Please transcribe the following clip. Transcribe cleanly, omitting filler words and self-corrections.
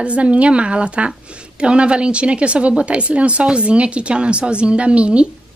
Da minha mala, tá? Então, na Valentina aqui eu só vou botar esse lençolzinho aqui, que é um lençolzinho da Mini.